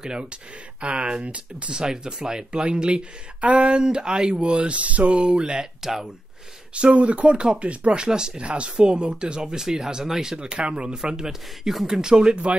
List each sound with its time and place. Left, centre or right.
0.0 s speech: right
0.7 s speech: right
1.2 s a sound: right
1.8 s speech: right
2.5 s speech: right
3.3 s a sound: right
3.8 s speech: right
4.6 s a sound: right
5.4 s speech: right
5.8 s speech: centre
6.7 s a sound: right
7.3 s speech: right
8.4 s speech: right
10.5 s speech: right